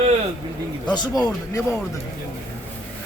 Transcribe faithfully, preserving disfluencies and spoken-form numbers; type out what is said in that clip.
Bildiğin gibi. Nasıl bağırdı? Ne bağırdı?